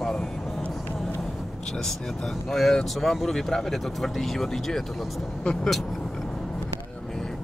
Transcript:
Přesně tak. No je, co vám budu vyprávět, je to tvrdý život DJ, je tohle. Miami.